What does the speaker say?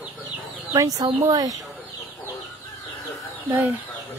Vành 60. Đây.